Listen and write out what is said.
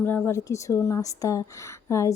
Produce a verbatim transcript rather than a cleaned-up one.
আমরা আবার কিছু নাস্তা।